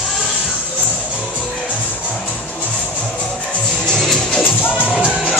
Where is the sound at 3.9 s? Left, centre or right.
Centre.